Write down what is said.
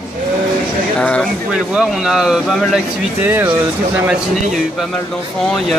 Comme vous pouvez le voir, on a pas mal d'activités toute la matinée, il y a eu pas mal d'enfants, il y a